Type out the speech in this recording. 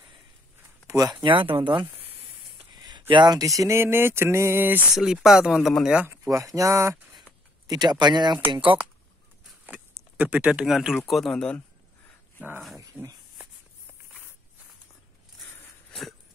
Buahnya teman-teman. Yang di sini ini jenis lipa teman-teman ya. Buahnya tidak banyak yang bengkok, berbeda dengan dulko teman-teman. Nah, ini.